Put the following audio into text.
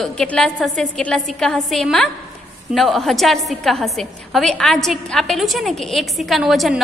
કેટલા થશે? કેટલા સિક્કા હશે એમાં? 9000 સિક્કા હશે. હવે આ જે આપેલું છે ને કે એક સિક્કાનું વજન.